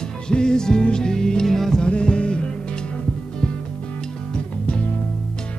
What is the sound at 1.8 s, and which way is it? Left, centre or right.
Music, left.